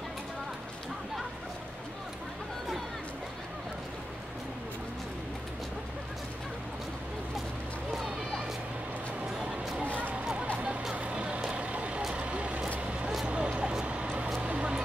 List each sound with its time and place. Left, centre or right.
9.3 s a sound: centre
10.4 s music: right
11.0 s vehicle: right
14.4 s music: right